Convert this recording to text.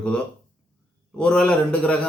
இருக்குதோ, ஒருவேளை ரெண்டு கிரகம்.